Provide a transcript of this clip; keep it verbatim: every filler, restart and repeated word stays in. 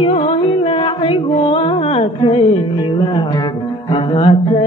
Hilaacigu ahaatay, hilaacigu ahaatay.